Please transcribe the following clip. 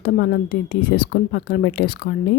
మనం తీసేసుకొని పక్కన పెట్టేసుకోండి.